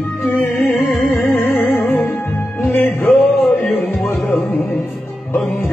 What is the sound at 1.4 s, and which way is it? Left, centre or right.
Music, left.